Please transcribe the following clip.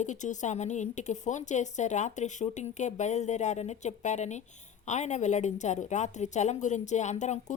చూశామని, ఇంటికి ఫోన్ చేస్తే రాత్రి షూటింగ్కే బయలుదేరారని చెప్పారని ఆయన వెల్లడించారు. రాత్రి చలం గురించి అందరం.